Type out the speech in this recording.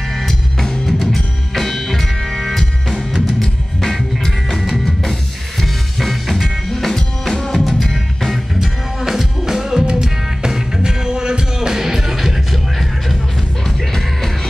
I wanna go home. I never wanna go. Now get your hands in the fucking air!